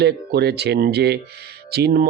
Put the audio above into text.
উল্লেখ করেছেন যে চিন্ময়।